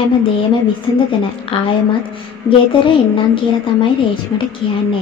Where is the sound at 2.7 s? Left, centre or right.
Centre.